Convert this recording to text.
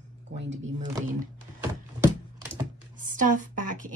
Going to be moving stuff back